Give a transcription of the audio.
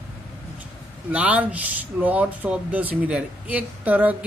Large lots of the similar, एक तरह।